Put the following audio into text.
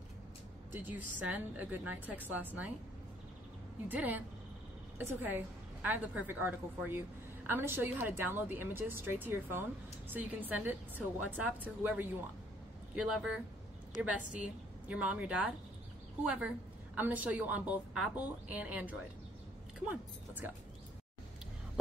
Did you send a goodnight text last night? You didn't? It's okay. I have the perfect article for you. I'm going to show you how to download the images straight to your phone so you can send it to WhatsApp to whoever you want. Your lover, your bestie, your mom, your dad, whoever. I'm going to show you on both Apple and Android. Come on, let's go.